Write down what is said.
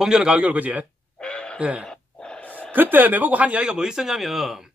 봄, 여름, 가을, 겨울, 그지? 예. 그때 내보고 한 이야기가 뭐 있었냐면.